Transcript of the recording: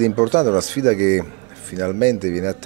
Importante, una sfida che finalmente viene a